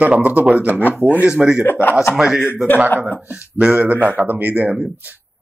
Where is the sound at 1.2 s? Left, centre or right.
Right.